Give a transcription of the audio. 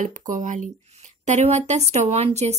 కలుపుకోవాలి. తరువాత stove on చేసి.